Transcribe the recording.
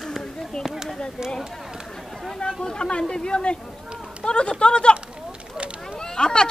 먼저 개구리가 돼. 소연아, 거기 가면 안 돼. 위험해. 떨어져, 떨어져. 아빠.